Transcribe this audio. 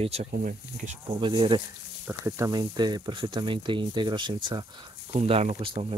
Come che si può vedere perfettamente, perfettamente integra, senza alcun danno. Questa è una.